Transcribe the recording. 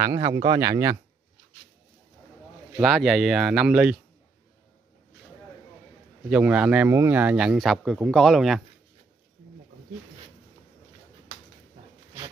Thẳng không có nhận nha. Lá dày 5 ly. Nói chung là anh em muốn nhận sọc cũng có luôn nha.